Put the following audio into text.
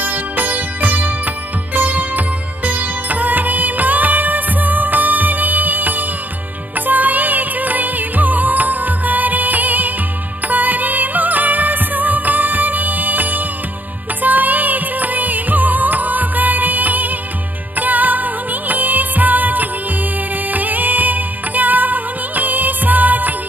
परिमळ सुमने जाई जुई मोगरे, परिमळ सुमने जाई जुई मोगरे, त्याहुनी साजिरे, त्याहुनी साजिरे.